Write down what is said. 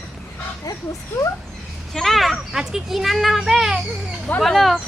শোনা, আজকে কি রান্না হবে বলো?